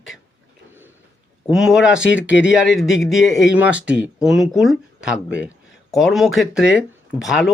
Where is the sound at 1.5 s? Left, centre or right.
Centre.